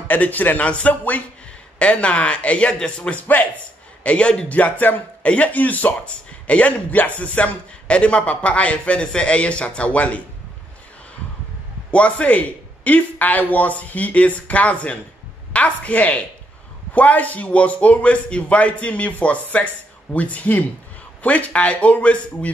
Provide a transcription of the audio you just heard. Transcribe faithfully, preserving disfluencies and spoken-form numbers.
Ɛde kyerɛ na nsɛm wei ɛna ɛyɛ disrespect, ɛyɛ didiatɛm, ɛyɛ insult, ɛyɛ nimguasesɛm ɛde ma papa a yɛfrɛ ne sɛ ɛyɛ Shatta Wale. Wɔse, "If I was he is cousin, ask her why she was always inviting me for sex with him, which I always."